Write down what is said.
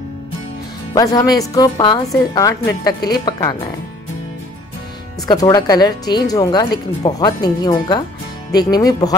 बस हमें इसको 5 से 8 मिनट तक के लिए पकाना है। इसका थोड़ा कलर चेंज होगा लेकिन बहुत नहीं होगा, देखने में बहुत।